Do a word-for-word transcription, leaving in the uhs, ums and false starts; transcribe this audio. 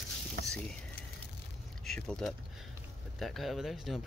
You can see, shriveled up. But that guy over there is doing